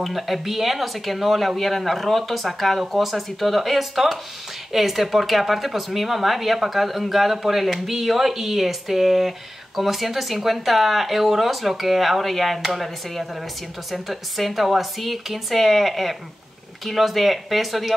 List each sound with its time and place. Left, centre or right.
0.0 s speech: centre